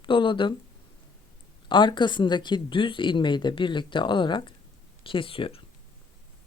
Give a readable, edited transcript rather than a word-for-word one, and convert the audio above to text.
Doladım. Arkasındaki düz ilmeği de birlikte alarak kesiyorum.